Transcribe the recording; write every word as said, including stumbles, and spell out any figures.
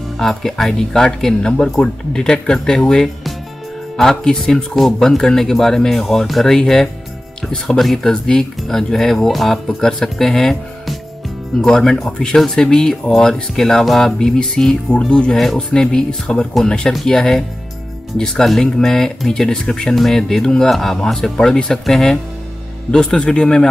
आपके I D card के number को डिटेक्ट करते हुए आपकी सिम्स को बंद करने के बारे में गौर कर रही है। तो इस खबर की तस्दीक जो है वो आप कर सकते हैं गवर्नमेंट ऑफिशियल से भी, और इसके अलावा बीबीसी उर्दू जो है उसने भी इस खबर को नशर किया है, जिसका लिंक मैं नीचे डिस्क्रिप्शन में दे दूंगा, आप वहां से पढ़ भी सकते हैं। दोस्तों, इस वीडियो में मैं।